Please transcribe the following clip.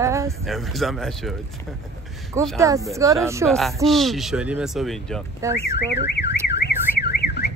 امروز هم نشد. گفت دستگاه رو شستیم. 6:30 صبح اینجا. دستگاه رو.